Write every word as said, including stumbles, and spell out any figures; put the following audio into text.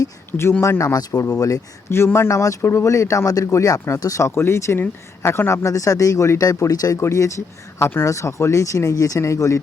জুম্মার নামাজ পড়বো বলে। জুম্মার নামাজ পড়বো বলে এটা আমাদের গলি, আপনারা তো সকলেই চেনেন। এখন আপনাদের সাথে এই গলিটায় পরিচয় করিয়েছি, আপনারা সকলেই চিনে গিয়েছেন এই গলি।